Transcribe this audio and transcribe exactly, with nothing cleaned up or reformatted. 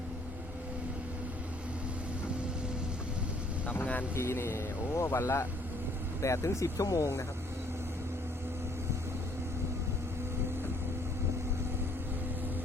ทำงานทีนี่โอ้วันละ แปดถึงสิบชั่วโมงนะครับ